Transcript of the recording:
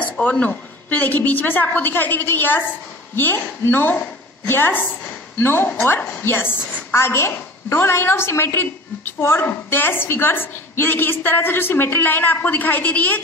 और नो। तो देखिए बीच में से आपको दिखाई दे रही थी यस, ये no, yes, no और यस। आगे draw line of symmetry for this figures. ये देखिए इस तरह से जो सिमेट्री लाइन आपको दिखाई दे रही है।